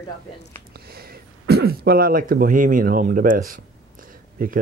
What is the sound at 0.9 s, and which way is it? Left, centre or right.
Speech, right.